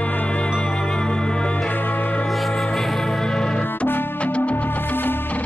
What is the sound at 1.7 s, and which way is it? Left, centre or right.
Music, left.